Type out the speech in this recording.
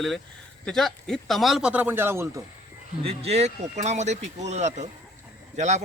त्याच्या हे तमालपत्र आपण ज्याला बोलतो, म्हणजे जे कोकणामध्ये पिकवलं जातं, ज्याला आपण.